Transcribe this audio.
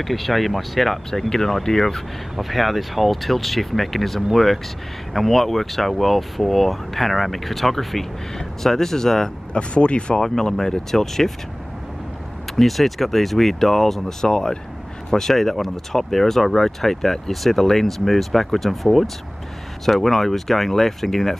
Quickly show you my setup so you can get an idea of how this whole tilt shift mechanism works and why it works so well for panoramic photography. So this is a 45mm tilt shift, and you see it's got these weird dials on the side. If I show you that one on the top there, as I rotate that, you see the lens moves backwards and forwards. So when I was going left and getting that